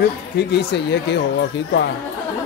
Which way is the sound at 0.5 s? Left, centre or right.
Left.